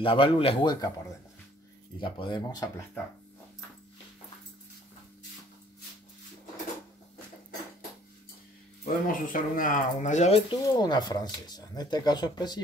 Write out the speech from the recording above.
La válvula es hueca por dentro y la podemos aplastar. Podemos usar una llave tubo o una francesa. En este caso específico.